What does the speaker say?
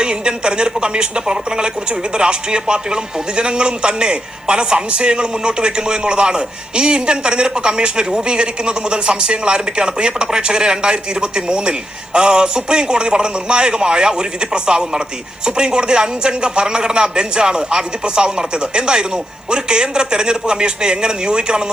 Indian തെരഞ്ഞെടുപ്പ് കമ്മീഷന്റെ പ്രവർത്തനങ്ങളെക്കുറിച്ച് വിവിധ രാഷ്ട്രീയ പാർട്ടികളും പൊതുജനങ്ങളും തന്നെ പല സംശയങ്ങളും മുന്നോട്ട് വെക്കുന്നു എന്നുള്ളതാണ്. ഈ ഇന്ത്യൻ തെരഞ്ഞെടുപ്പ് കമ്മീഷനെ രൂപീകരിക്കുന്നത് മുതൽ സംശയങ്ങൾ ആരംഭിക്കുകയാണ്. പ്രിയപ്പെട്ട പ്രേക്ഷകരെ, 2023 സുപ്രീം കോടതി വളരെ നിർണായകമായ ഒരു വിധി പ്രസ്താവം നടത്തി. സുപ്രീം കോടതി അഞ്ചംഗ ഭരണഘടനാ ബെഞ്ചാണ് ആ വിധി പ്രസ്താവം നടത്തിയത്. എന്തായിരുന്നു? ഒരു കേന്ദ്ര തെരഞ്ഞെടുപ്പ് കമ്മീഷനെ എങ്ങനെ നിയോഗിക്കണമെന്ന്.